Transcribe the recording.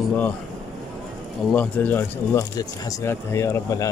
الله، الله تجعل، الله زاد في حسناتها يا رب العالمين.